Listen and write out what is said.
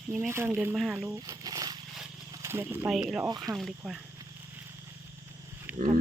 นี่แม่กำลังเดินมาหาลูก เดี๋ยวไปเราออกห่างดีกว่า